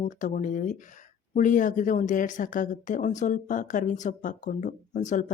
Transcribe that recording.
3 ತೊಗೊಂಡಿದ್ದೀವಿ. ಹುಳಿ ಆಗಿದ್ರೆ ಒಂದೆರಡು ಸಾಕಾಗುತ್ತೆ. ಒಂದು ಸ್ವಲ್ಪ ಕರ್ಬೇವಿನ ಸೊಪ್ಪು ಹಾಕ್ಕೊಂಡು ಒಂದು ಸ್ವಲ್ಪ.